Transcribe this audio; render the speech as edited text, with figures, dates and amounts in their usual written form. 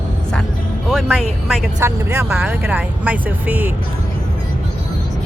สั่นโอ้ยไม่กันสั่นกันไม่ได้เอาหมาเอ้ยก็ได้ไม่เซลฟี่